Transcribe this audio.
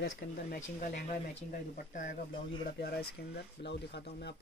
इसके अंदर मैचिंग का लहंगा है, मैचिंग का दुपट्टा आएगा, ब्लाउज भी बड़ा प्यारा है इसके अंदर। ब्लाउज दिखाता हूँ मैं आपको।